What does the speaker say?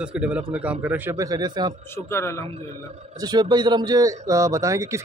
उसके डेवलपमेंट में काम कर रहे हैं। शुएब भाई, खैरियत से आप? शुक्र अल्हम्दुलिल्लाह। अच्छा शुएब भाई, ज़रा मुझे बताएं कि किस